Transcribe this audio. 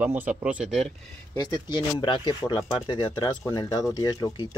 Vamos a proceder. Este tiene un braque por la parte de atrás, con el dado 10 lo quita.